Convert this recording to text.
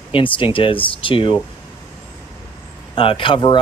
Instinct is to cover